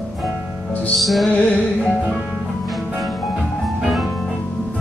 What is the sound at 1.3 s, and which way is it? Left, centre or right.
Music, centre.